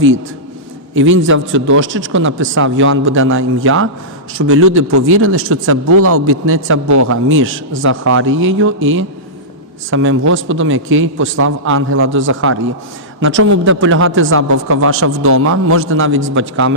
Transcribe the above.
І він взяв цю дощечку, написав Йоанн буде на ім'я, щоб люди повірили, що це була обітниця Бога між Захарією і самим Господом, який послав ангела до Захарії. На чому буде полягати забавка ваша вдома? Можете навіть з батьками.